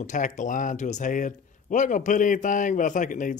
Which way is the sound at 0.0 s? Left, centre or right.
Left.